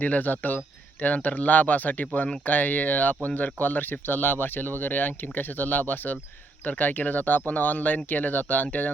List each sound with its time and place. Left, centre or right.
0.0 s speech: left